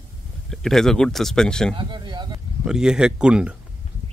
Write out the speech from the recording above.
It has a good suspension. और ये है कुंड।